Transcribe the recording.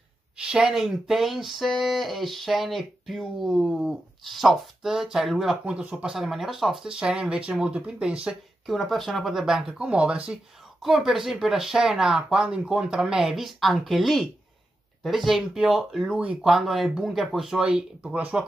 Scene intense e scene più soft, cioè lui racconta il suo passato in maniera soft, scene invece molto più intense che una persona potrebbe anche commuoversi, come per esempio la scena quando incontra Mavis, anche lì, per esempio, lui quando è nel bunker con la sua